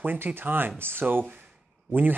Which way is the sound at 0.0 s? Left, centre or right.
Right.